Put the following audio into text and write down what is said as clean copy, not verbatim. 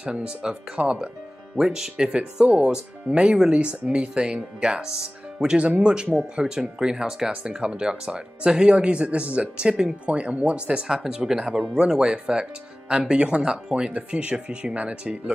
Tons of carbon, which, if it thaws, may release methane gas, which is a much more potent greenhouse gas than carbon dioxide. So he argues that this is a tipping point, and once this happens, we're going to have a runaway effect, and beyond that point, the future for humanity looks